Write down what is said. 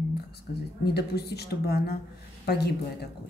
как сказать, не допустить, чтобы она погибла, эта кость.